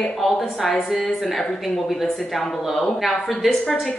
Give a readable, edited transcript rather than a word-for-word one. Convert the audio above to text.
All the sizes and everything will be listed down below. Now for this particular